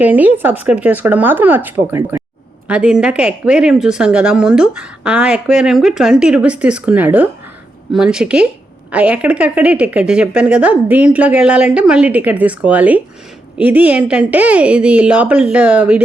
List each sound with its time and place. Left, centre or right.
0.0 s speech: centre